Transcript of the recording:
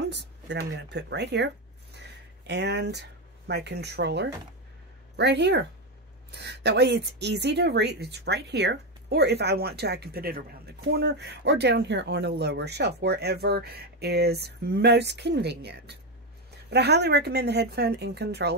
That I'm going to put right here, and my controller right here. That way it's easy to read. It's right here. Or if I want to, I can put it around the corner or down here on a lower shelf, wherever is most convenient. But I highly recommend the headphone and controller.